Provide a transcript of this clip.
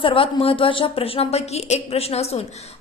सर्वात महत्त्वाच्या प्रश्नांपैकी एक प्रश्न असून.